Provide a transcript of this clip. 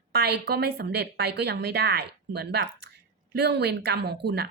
ไปก็ไม่สำเร็จไปก็ยังไม่ได้ เหมือนแบบ เรื่องเวรกรรมของคุณอะ